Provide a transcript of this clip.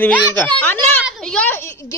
ఇంకా. అన్న ఇగో.